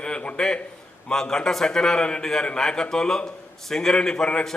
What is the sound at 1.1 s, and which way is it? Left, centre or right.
A man's voice, centre.